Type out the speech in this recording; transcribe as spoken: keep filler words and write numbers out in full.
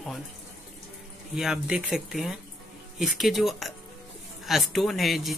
On. ये आप देख सकते हैं इसके जो स्टोन है।